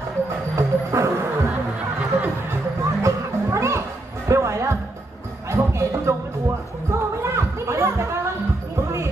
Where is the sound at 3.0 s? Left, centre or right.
Right.